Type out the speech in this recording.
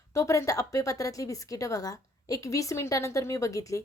तोपर्यंत अप्पे पात्रातली बिस्किटं बघा, एक 20 मिनिटानंतर मी बघितली.